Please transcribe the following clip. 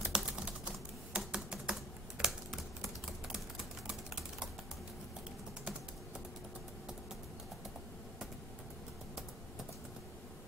(no speech)